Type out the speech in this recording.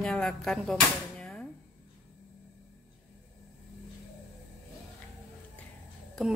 Nyalakan kompornya.